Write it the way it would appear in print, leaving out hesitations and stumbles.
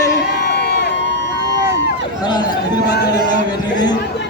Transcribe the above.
பரவாயில்ல, எதிர்பார்த்த வெற்றிக்கு.